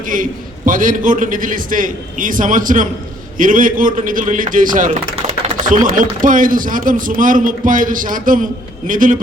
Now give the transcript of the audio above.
15 కోట్లు నిధులు ఇస్తే ఈ సంవత్సరం 20 కోట్లు నిధులు రిలీజ్ చేశారు. 35%, సుమారు 35% నిధులు.